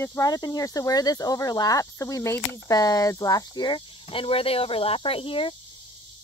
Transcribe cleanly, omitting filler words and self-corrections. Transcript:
Just right up in here. So where this overlaps, so we made these beds last year, and where they overlap right here,